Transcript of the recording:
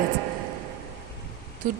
To.